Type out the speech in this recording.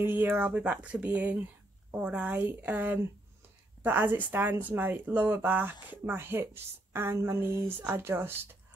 New Year I'll be back to being alright. But as it stands, my lower back, my hips and my knees are just